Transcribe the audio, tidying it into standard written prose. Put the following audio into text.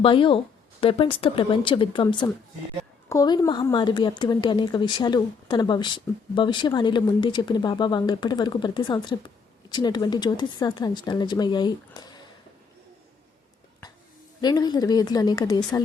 Bio వెపన్స్తో ప్రపంచ విధ్వంసం, Covid మహమ్మారి వ్యాప్తి వంటి అనేక విషయాలు తన భవిష్యవాణిలో ముందే చెప్పిన బాబా వాంగ ఇప్పటి వరకు ప్రతి సంవత్సరం ఇచ్చినటువంటి జ్యోతిష శాస్త్ర అంచనాలు నిజమయ్యాయి. 2025లో అనేక దేశాలు.